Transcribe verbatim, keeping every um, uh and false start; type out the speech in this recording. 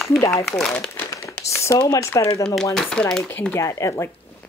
To die for. So much better than the ones that I can get at like